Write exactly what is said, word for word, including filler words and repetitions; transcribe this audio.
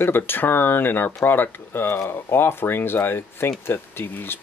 Bit of a turn in our product uh, offerings. I think that these